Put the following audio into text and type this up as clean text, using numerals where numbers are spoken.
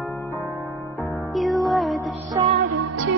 You were the shadow to